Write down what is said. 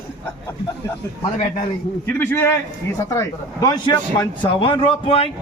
मला भेटणार नाही. किती पिशवी आहे? ही 17 आहे. 255 रुपये.